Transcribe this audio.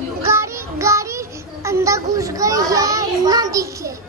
गाड़ी अंदर घुस गई है, ना दिखे।